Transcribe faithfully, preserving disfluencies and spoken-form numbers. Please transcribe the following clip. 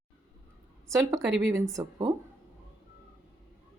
ಸ್ವಲ್ಪ ಕರಿಬೇವಿನ ಸೊಪ್ಪು.